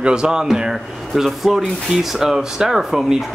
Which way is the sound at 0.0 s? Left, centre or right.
Centre.